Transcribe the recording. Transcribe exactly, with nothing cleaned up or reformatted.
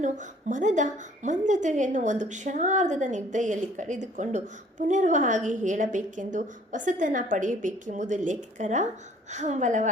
ಮನದ ಮಂದತೆಯನ್ನು ಒಂದು ಕ್ಷಣಾರ್ಧದ ನಿದ್ದೆಯಲ್ಲಿ ಕಳೆದುಕೊಂಡು ಪುನರ್ವಾಗಿ ಏಳಬೇಕೆಂದು, ಹೊಸತನ ಪಡೆಯಬೇಕೆಂಬುದು ಲೇಖಕರ ಹಂಬಲವಾಗಿದೆ.